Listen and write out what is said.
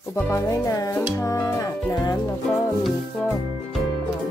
อุปกรณ์ว่ายน้ำผ้าอาบน้ำแล้วก็มีพวก